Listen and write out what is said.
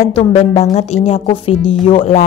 Dan tumben banget ini aku video.